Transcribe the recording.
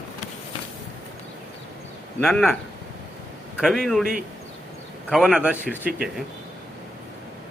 ನನ್ನ ಕವಿನುಡಿ ಕವನದ ಶೀರ್ಷಿಕೆ.